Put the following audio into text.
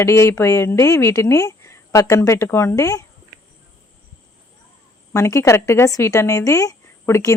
Ready అయిపోయండి. వీటిని పక్కన పెట్టుకోండి. మనకి కరెక్ట్గా స్వీట్ అనేది ఉడికింది.